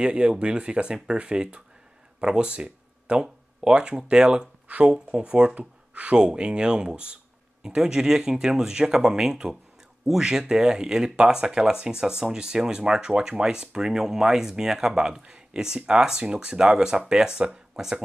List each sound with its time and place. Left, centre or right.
0.0 s speech: centre
4.6 s speech: right
4.9 s speech: centre